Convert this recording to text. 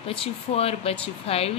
પછી ફોર, પછી ફાઇવ.